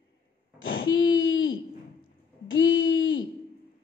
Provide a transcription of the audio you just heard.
Khi, gi.